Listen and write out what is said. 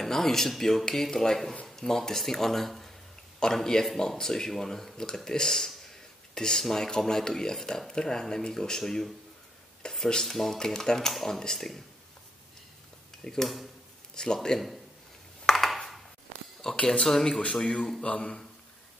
Now you should be okay to like mount this thing on an EF mount. So if you want to look at this, this is my Commlite to EF adapter, and let me go show you the first mounting attempt on this thing. There you go, it's locked in. Okay, and so let me go show you.